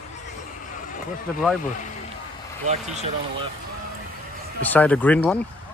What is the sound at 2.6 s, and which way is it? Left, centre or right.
Speech, right.